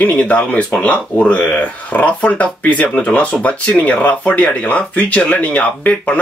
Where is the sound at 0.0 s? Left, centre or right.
Left.